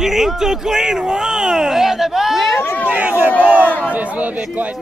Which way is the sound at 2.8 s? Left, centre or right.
Centre.